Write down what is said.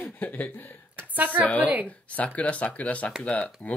Sakura pudding. Sakura, sakura, sakura.